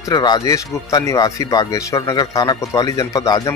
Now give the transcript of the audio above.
राजेश गुप्ता निवासी बागेश्वर नगर थाना कोतवाली जनपद आजम।